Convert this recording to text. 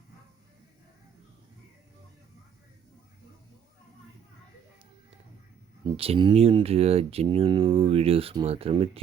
Genuine videos మాత్రమే.